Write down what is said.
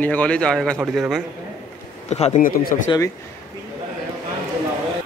College आएगा थोड़ी देर में, दिखा देंगे तुम सबसे अभी।